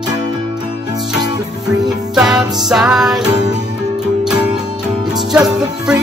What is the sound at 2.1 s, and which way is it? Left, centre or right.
Music, centre.